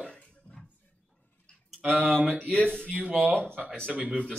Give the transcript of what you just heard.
If you all, I said we moved this.